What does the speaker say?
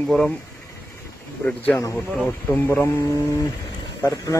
ബ്രിഡ്ജാണ്. Ottumpuram Parappana.